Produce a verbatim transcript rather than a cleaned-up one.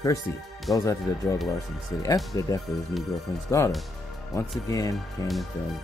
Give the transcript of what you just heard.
Kersey goes after the drug lords in the city after the death of his new girlfriend's daughter. Once again, Cannon Films.